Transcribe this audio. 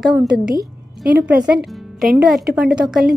ఉంటుంది. నేను ప్రజెంట్ 2 అరటిపండు తొక్కల్ని